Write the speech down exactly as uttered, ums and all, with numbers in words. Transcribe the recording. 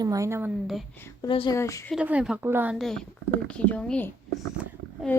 많이 남았는데, 그래서 제가 휴대폰에 바꾸려고 하는데 그 기종이.